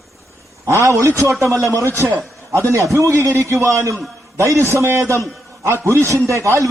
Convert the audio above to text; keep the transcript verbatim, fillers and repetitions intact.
ആ ഒളിച്ചോട്ടമല്ല, മറിച്ച് അതിനെ അഭിമുഖീകരിക്കുവാനും ധൈര്യസമേതം ആ കുരിശിന്റെ കാൽ.